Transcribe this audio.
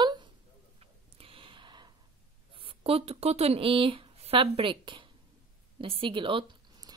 Cotton إيه؟ Fabric، نسيج القطن.